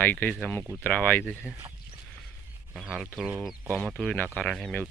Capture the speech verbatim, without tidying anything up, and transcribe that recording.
આવી ગઈ છે, અમુક ઉતરાવા આવી જશે, પણ હાલ થોડું કોમ હતું એના કારણે મેં.